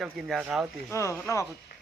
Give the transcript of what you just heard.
จ้ากินยาขาวติ เออ ลาวว่า